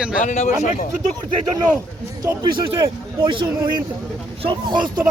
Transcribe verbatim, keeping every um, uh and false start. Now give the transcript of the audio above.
আমরা যুদ্ধ করছি এই জন্য চব্বিশ হয়েছে বৈষম্যহীন সমস্ত।